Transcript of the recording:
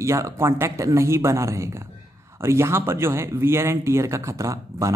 या कांटेक्ट नहीं बना रहेगा और यहाँ पर जो है wear and tear का खतरा बना।